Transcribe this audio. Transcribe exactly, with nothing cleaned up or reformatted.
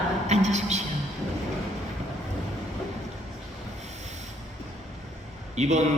앉으십시오. 이번.